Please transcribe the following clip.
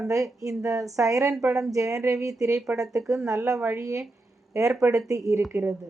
இந்த சைரன் படம் ஜெயம் ரவி திரைப்படத்துக்கு நல்ல வழியை ஏற்படுத்தி இருக்கிறது.